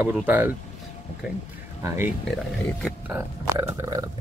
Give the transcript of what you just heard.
Brutal. Okay. Ahí, mira, ahí es que está. Espérate, espérate.